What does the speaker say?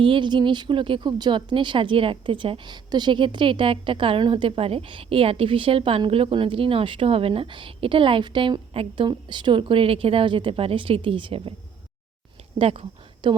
বিয়ের জিনিসগুলোকে খুব যত্নে সাজিয়ে রাখতে চায়, তো সেক্ষেত্রে এটা একটা কারণ হতে পারে। এই আর্টিফিশিয়াল পানগুলো কোনো দিনই নষ্ট হবে না, এটা লাইফ টাইম একদম স্টোর করে রেখে দেওয়া যেতে পারে স্মৃতি হিসেবে। দেখো।